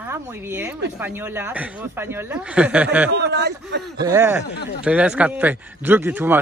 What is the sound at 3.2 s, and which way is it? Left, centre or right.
Speech, right.